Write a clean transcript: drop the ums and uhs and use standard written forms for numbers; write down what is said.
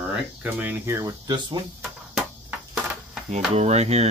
All right, come in here with this one. We'll go right here.